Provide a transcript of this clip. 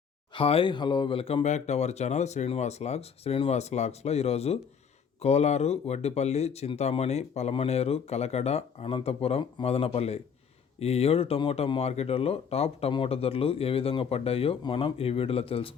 Hi, hello, welcome back to our channel Srinivas vlogs. Srinivas లాగ్స్లో ఈరోజు కోలారు, వడ్డిపల్లి, చింతామణి, పలమనేరు, కలకడ, అనంతపురం, మదనపల్లి ఈ 7 tomato మార్కెట్లలో top tomato ధరలు ఏ విధంగా పడ్డాయో మనం ఈ వీడియోలో తెలుసుకుందాం.